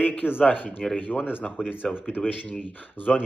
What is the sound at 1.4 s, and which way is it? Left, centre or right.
Speech, centre.